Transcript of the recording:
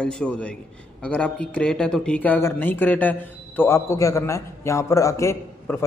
Show हो जाएगी। अगर आपकी क्रिएट है तो ठीक है, अगर नहीं क्रिएट है तो आपको क्या करना है, यहाँ पर आके प्रोफाइल।